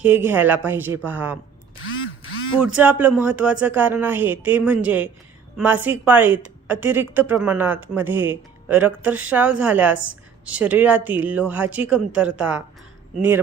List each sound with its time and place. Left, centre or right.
0.0 s a woman's voice: centre
1.8 s a sound: left
2.7 s a woman's voice: centre